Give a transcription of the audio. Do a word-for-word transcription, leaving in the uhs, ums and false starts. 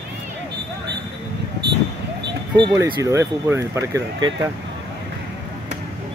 Fútbol en Siloé, fútbol en el Parque Roqueta.